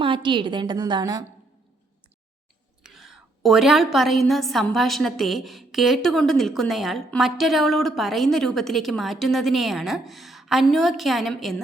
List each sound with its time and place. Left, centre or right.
0.0 s a woman's voice: centre
2.8 s a woman's voice: centre